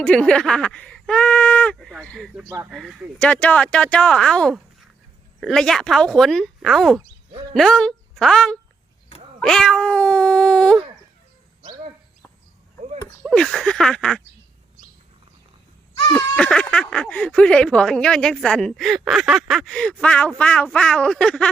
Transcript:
ถึง จ่อจ่อจ่อจ่อเอา ระยะเผาขน เอา หนึ่ง สอง แอว ผู้ใดบอกโยนจังสัน ฟ้าวฟ้าวฟ้าว